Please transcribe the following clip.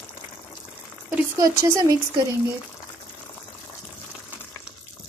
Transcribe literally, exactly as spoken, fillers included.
और इसको अच्छे से मिक्स करेंगे।